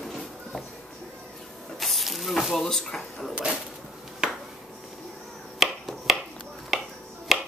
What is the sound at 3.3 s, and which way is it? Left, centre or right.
Speech, right.